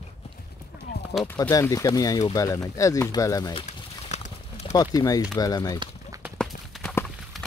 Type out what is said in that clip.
Hopp, a Dendike milyen jó belemegy. Ez is belemegy. Fatime is belemegy.